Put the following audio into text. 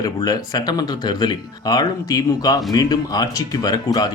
உள்ள சட்டமன்ற தேர்தலில் ஆளும் திமுக மீண்டும் ஆட்சிக்கு வரக்கூடாது.